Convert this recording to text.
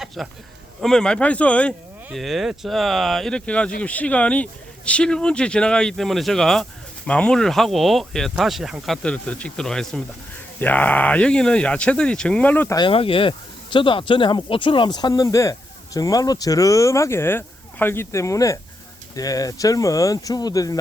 자, 어머니 많이 파이소. 예, 자, 이렇게가 지금 시간이 7분째 지나가기 때문에 제가 마무리를 하고, 예, 다시 한 카트를 더 찍도록 하겠습니다. 야, 여기는 야채들이 정말로 다양하게, 저도 전에 한번 고추를 한번 샀는데 정말로 저렴하게 팔기 때문에, 예, 젊은 주부들이나.